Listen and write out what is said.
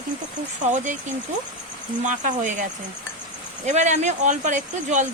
কিন্তু খুব সহজেই কিন্তু মাখা হয়ে গেছে। এবারে আমি অল্প একটু জল।